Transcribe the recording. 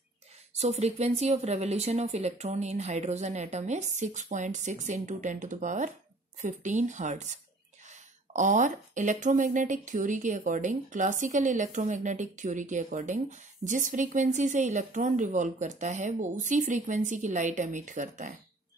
So frequency of revolution of electron in hydrogen atom is 6.6 into 10 to the power 15 hertz. और electromagnetic theory के according, classical electromagnetic theory के according, जिस frequency से electron revolve करता है वो उसी फ्रीक्वेंसी की लाइट एमिट करता है।